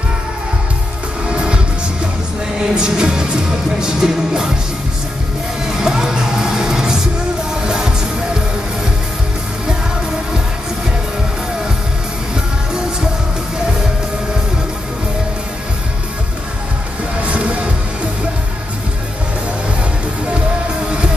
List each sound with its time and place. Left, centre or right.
1.3 s music: right
2.7 s music: right
5.7 s music: centre
17.2 s music: right